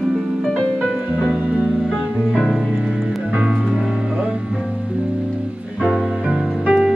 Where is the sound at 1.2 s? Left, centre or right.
Centre.